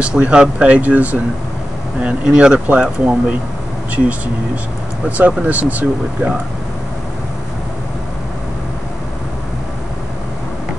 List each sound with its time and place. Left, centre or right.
0.0 s speech: centre
5.1 s speech: right